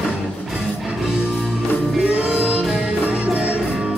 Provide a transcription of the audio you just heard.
Ooh, baby.